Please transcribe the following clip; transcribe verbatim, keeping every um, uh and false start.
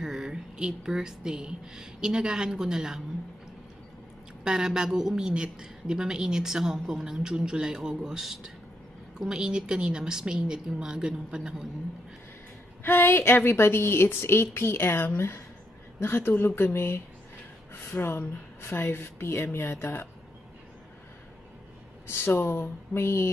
Her eighth birthday. Inagahan ko na lang para bago uminit. Di ba mainit sa Hong Kong ng June, July, August? Kung mainit kanina, mas mainit yung mga ganong panahon. Hi everybody! It's eight p m. Nakatulog kami from five p m yata. So, may